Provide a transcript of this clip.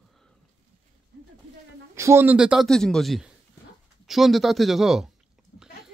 추웠는데 따뜻해진 거지. 추웠는데 따뜻해져서.